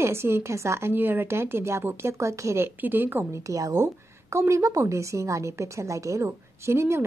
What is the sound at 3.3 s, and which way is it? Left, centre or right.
Speech, right.